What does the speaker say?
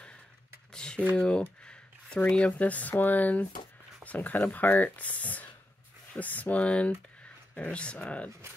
2, 3 of this one, some cut aparts, this one, there's